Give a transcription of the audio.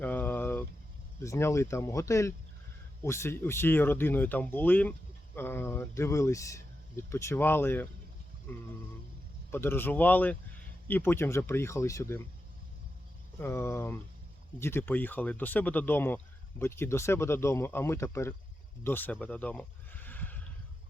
Зняли там готель, усією родиною там були, дивились, відпочивали, подорожували і потім вже приїхали сюди. Діти поїхали до себе додому, батьки до себе додому, а ми тепер до себе додому.